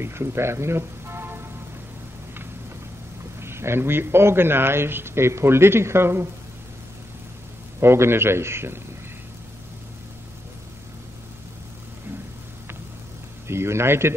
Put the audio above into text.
Throop Avenue. And we organized a political organization, the United